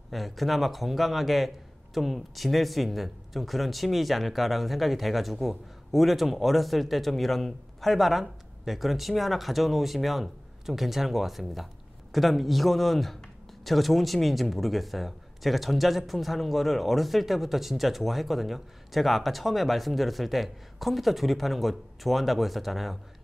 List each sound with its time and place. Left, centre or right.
0.1 s speech: centre